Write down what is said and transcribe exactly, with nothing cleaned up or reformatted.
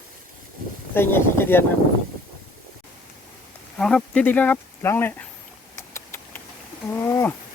ใส่เงี้ยขี้กระเดียนครับ เอาครับติดอีกแล้วครับหลังเนี่ย โอ้